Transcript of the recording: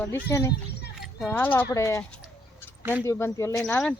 દિશે નહીં. તો હાલો, આપણે દંતીઓ બંતીઓ લઈને આવે ને.